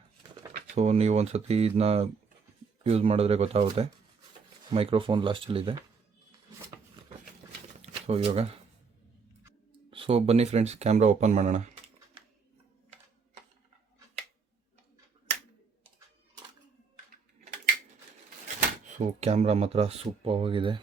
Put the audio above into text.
So ನೀವು ಒಂದು ಸತಿ ಇದನ್ನ ಯೂಸ್ ಮಾಡಿದ್ರೆ ಗೊತ್ತಾಗುತ್ತೆ. ಮೈಕ್ರೋಫೋನ್ ಲಾಸ್ಟಲ್ಲಿದೆ. ಸೊ ಇವಾಗ ಬನ್ನಿ friends, camera open ಮಾಡೋಣ. ಸೊ ಕ್ಯಾಮ್ರಾ ಮಾತ್ರ ಸೂಪರ್ವಾಗಿದೆ.